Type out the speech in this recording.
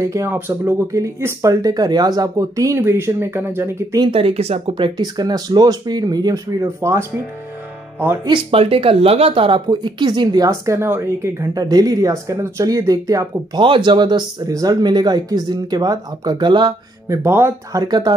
लेके आया हूं आप सब लोगों के लिए। इस पलटे का रियाज आपको 3 वेरिएशन में करना है, यानी कि 3 तरीके से आपको प्रैक्टिस करना है, slow speed, medium speed और फास्ट स्पीड। और इस पलटे का लगातार आपको 21 दिन रियाज करना है और 1-1 घंटा डेली रियाज करना है। तो चलिए देखते हैं, आपको बहुत ज़बरदस्त रिजल्ट मिलेगा। 21 दिन के बाद आपका गला में बहुत हरकत।